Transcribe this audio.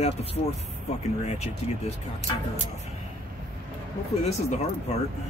Got the fourth fucking ratchet to get this cocksucker off. Hopefully this is the hard part.